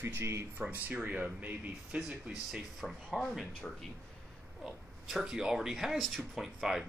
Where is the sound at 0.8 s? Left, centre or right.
Right; by 3.0 s centre.